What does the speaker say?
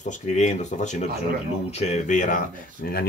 Sto scrivendo, sto facendo, ho bisogno di luce vera. Negli anni